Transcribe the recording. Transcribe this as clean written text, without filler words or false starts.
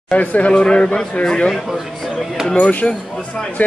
Guys, say hello to everybody. There you go. Emotion.